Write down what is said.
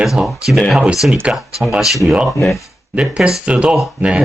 기대를 하고 있으니까 참고하시고요. 네. 네패스도 네.